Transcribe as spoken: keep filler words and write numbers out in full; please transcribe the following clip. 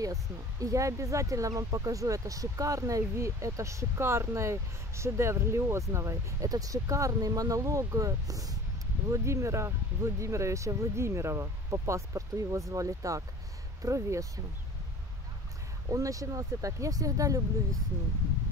Весну. И я обязательно вам покажу это шикарное, это шикарный шедевр Лиозновой, этот шикарный монолог Владимира Владимировича Владимирова, по паспорту его звали так, про весну. Он начинался так: «Я всегда люблю весну.